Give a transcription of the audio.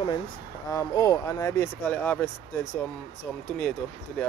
Comments. Oh, and I basically harvested some tomato today.